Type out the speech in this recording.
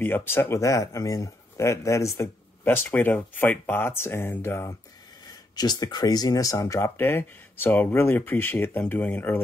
Be upset with that. I mean, that is the best way to fight bots and just the craziness on drop day. So I really appreciate them doing an early